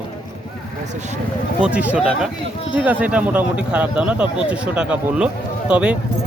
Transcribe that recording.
2500 টাকা। ঠিক আছে, এটা মোটামুটি খারাপ দাম না, তবে 2500 টাকা বললো। তবে।